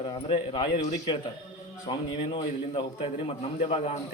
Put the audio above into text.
ಅಂದರೆ ರಾಯರು ಇವ್ರಿಗೆ ಕೇಳ್ತಾರೆ, ಸ್ವಾಮಿ ನೀವೇನೋ ಇದರಿಂದ ಹೋಗ್ತಾ ಇದ್ರಿ ಮತ್ತು ನಮ್ದು ಯಾವಾಗ ಅಂತ.